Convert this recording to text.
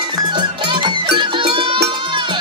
(no speech)